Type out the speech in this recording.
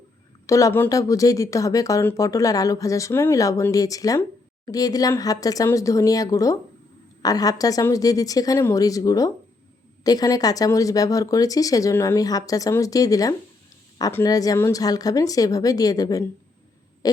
তো লবণটা বুঝেই দিতে হবে, কারণ পটল আর আলু ভাজার সময় আমি লবণ দিয়েছিলাম। দিয়ে দিলাম হাফ চা চামচ ধনিয়া গুঁড়ো আর হাফ চা চামচ দিয়ে দিচ্ছি এখানে মরিচ গুঁড়ো। তো এখানে কাঁচা মরিচ ব্যবহার করেছি, সেজন্য আমি হাফ চা চামচ দিয়ে দিলাম। আপনারা যেমন ঝাল খাবেন সেভাবে দিয়ে দেবেন।